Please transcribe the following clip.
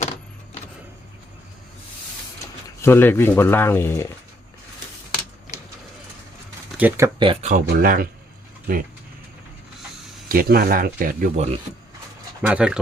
ส่วนเลขวิ่งบนล่างนี่7กับ8เข้าบนล่าง นี่7มาล่าง8อยู่บน มาทั้ง